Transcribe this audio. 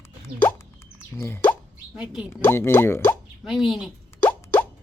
นี่ ไม่ติด มีอยู่ ไม่มีนี่